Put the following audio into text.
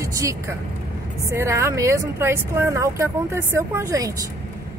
Dica. Será mesmo para explanar o que aconteceu com a gente.